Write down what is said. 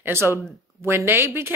And so when they became